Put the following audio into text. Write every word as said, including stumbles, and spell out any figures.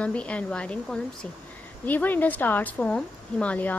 B and write in column C. River Indus starts from Himalaya.